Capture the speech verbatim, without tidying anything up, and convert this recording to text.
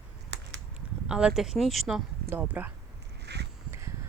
Але технічно добра.